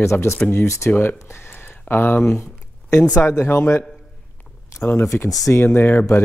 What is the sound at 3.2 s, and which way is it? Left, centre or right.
Speech, left.